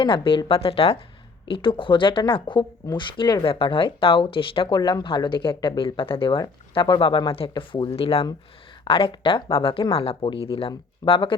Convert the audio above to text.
না বেলপাতাটা একটু খোঁজাটা না খুব মুশকিলের ব্যাপার হয়, তাও চেষ্টা করলাম ভালো দেখে একটা বেলপাতা দেওয়ার। তারপর বাবার মাথায় একটা ফুল দিলাম, আর একটা বাবাকে মালা পরিয়ে দিলাম। বাবাকে।